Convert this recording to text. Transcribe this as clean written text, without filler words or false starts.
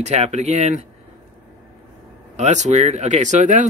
Tap it again. Oh, that's weird. Okay, so that